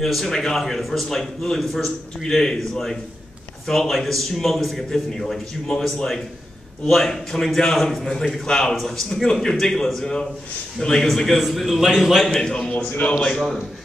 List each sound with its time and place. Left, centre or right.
0.0 s a man's voice: centre
2.2 s a man's voice: centre
12.3 s a man's voice: centre